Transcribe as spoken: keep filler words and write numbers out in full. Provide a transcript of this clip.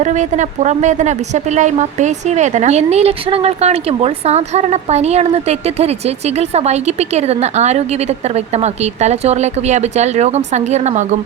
വയറുവേദന, പുറംവേദന, വിശപ്പില്ലായ്മ, പേശീവേദന എന്നീ ലക്ഷണങ്ങൾ കാണിക്കുമ്പോൾ സാധാരണ പനിയാണെന്ന് തെറ്റിദ്ധരിച്ച് ചികിത്സ വൈകിപ്പിക്കരുതെന്ന് ആരോഗ്യ വിദഗ്ധർ വ്യക്തമാക്കി. തലച്ചോറിലേക്ക് വ്യാപിച്ചാൽ രോഗം സങ്കീർണമാകും.